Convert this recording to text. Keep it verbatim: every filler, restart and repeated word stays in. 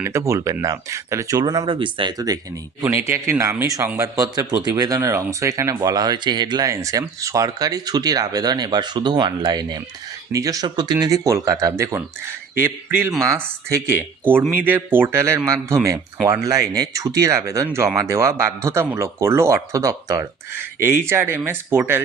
নিতে ভুলবেন না। তাহলে চলুন আমরা বিস্তারিত দেখে নিই। দেখুন, এটি একটি নামী সংবাদপত্রের প্রতিবেদনের অংশ। এখানে বলা হয়েছে হেডলাইন্সে, সরকারি ছুটির আবেদন এবার শুধু অনলাইনে। নিজস্ব প্রতিনিধি, কলকাতা। দেখুন, এপ্রিল মাস থেকে কর্মীদের পোর্টালের মাধ্যমে অনলাইনে ছুটির আবেদন জমা দেওয়া বাধ্যতামূলক করল অর্থ দপ্তর। HRMS portal.